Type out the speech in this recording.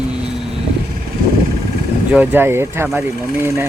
જો જાય હેઠા મારી મમ્મીને.